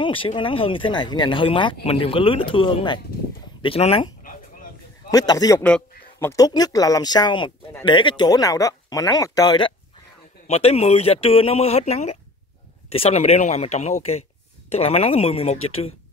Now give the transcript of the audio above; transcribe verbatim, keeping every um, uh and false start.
Một xíu nó nắng hơn như thế này, cái này nó hơi mát, mình dùng cái lưới nó thưa hơn cái này để cho nó nắng mới tập thể dục được. Mà tốt nhất là làm sao mà để cái chỗ nào đó mà nắng mặt trời đó mà tới mười giờ trưa nó mới hết nắng đó, thì sau này mình đem ra ngoài mình trồng nó ok, tức là mới nắng tới mười mười một giờ trưa.